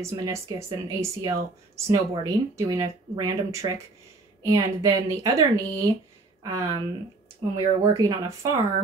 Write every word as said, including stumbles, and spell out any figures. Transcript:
Meniscus and A C L snowboarding, doing a random trick. And then the other knee, um, when we were working on a farm,